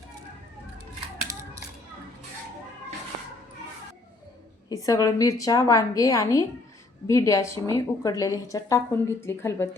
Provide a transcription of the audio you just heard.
हे सगळं मिरच्या, वांगे आणि भेंडी अशी मी उकडलेली ह्याच्यात टाकून घेतली खलबत्त्यात.